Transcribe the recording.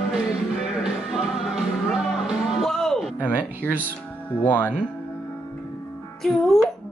Whoa! Emmett, here's 1. 2.